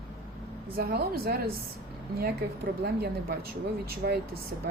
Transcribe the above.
Загалом зараз ніяких проблем я не бачу. Ви відчуваєте себе.